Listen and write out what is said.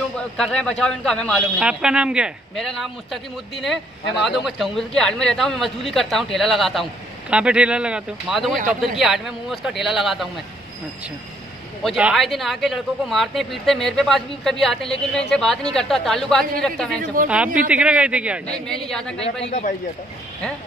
कर रहे हैं बचाव इनका हमें मालूम नहीं। आपका नाम क्या है? मेरा नाम मुस्तकीमुद्दीन है। मैं माधोगंज चौधरी की हाट में रहता हूँ। मैं मजदूरी करता हूँ, ठेला लगाता हूँ। कहाँ पे ठेला लगाते हो? माधोगंज चौधरी की हाट में मोमोज का ठेला लगाता हूँ मैं। अच्छा। और जो आए दिन आके लड़कों को मारते हैं पीटते हैं, मेरे पे पास भी कभी आते हैं, लेकिन मैं इनसे बात नहीं करता, ताल्लुकात नहीं रखता मैं इनसे। आप भी तिगरा गए थे क्या? नहीं, मैं नहीं जाता कहीं पर। है।